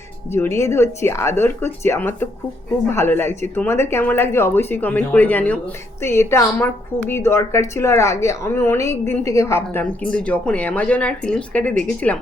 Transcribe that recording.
জড়িয়ে ধরছি, আদর করছি। আমার তো খুব খুব ভালো লাগছে। তোমাদের কেমন লাগছে অবশ্যই কমেন্ট করে জানিও। তো এটা আমার খুবই দরকার ছিল, আর আগে আমি অনেক দিন থেকে ভাবতাম, কিন্তু যখন অ্যামাজন আর ফ্লিপকার্টে দেখেছিলাম।